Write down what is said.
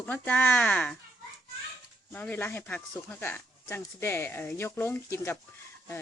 เนาะจ้า รอเวลาให้ผักสุก เฮาก็จั่งสิได้ยกลงกินกับ